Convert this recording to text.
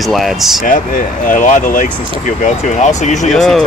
Lads. Yep, a lot of the lakes and stuff you'll go to, and also usually you'll see.